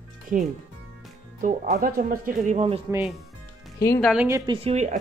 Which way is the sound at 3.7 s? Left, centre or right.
Centre.